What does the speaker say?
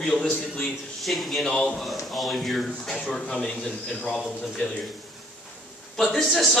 Realistically, taking in all of your shortcomings and problems and failures. But this says